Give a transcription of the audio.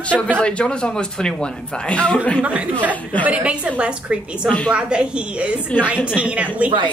Shelby's like, Jonah's almost 21, I'm fine. Oh, I'm fine. But it makes it less creepy, so I'm glad that he is 19 at least.